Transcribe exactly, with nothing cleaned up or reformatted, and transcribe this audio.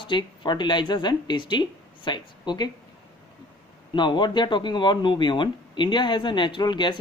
Fertilizers and pesticides. Okay. Now what they are talking about, Noveon. India has a natural gas.